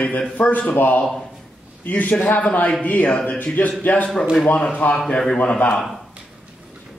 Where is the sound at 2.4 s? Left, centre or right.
Left.